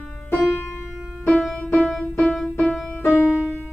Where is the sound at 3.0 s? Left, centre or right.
Left.